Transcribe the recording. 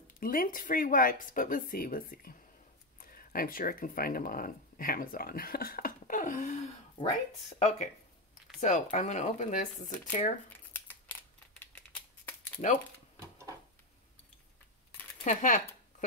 Lint-free wipes, but we'll see, we'll see. I'm sure I can find them on Amazon. Right? Okay. So I'm going to open this. Does it tear? Nope. Haha.